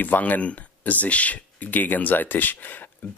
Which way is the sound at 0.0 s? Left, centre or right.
Left.